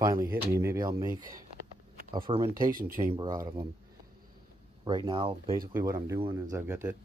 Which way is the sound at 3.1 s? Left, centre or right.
Centre.